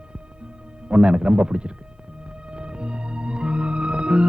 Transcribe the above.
உன்னை எனக்கு ரொம்ப பிடிச்சிருக்கு.